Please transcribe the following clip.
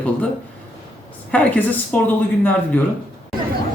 Yapıldı. Herkese spor dolu günler diliyorum.